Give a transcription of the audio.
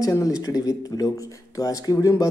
Channel study with vlogs. तो आज की वीडियो में बात